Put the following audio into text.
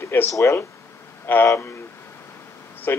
As well. So